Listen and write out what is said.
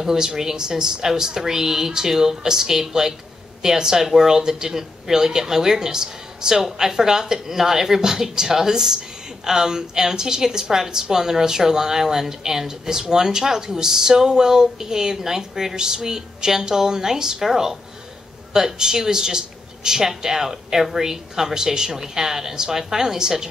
Who was reading since I was 3 to escape like the outside world that didn't really get my weirdness. So I forgot that not everybody does. And I'm teaching at this private school on the North Shore of Long Island, and this one child who was so well behaved, ninth grader, sweet, gentle, nice girl, but she was just checked out every conversation we had. And so I finally said to